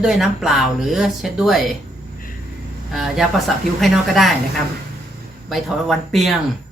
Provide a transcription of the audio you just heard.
ด้วยน้ำเปล่าหรือเช็ดด้วย ยาประสาผิวภายนอกก็ได้นะครับ ใบเถาวัลย์เปียง